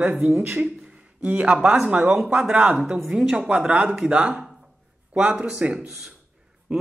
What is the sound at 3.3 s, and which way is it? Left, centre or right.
Speech, centre.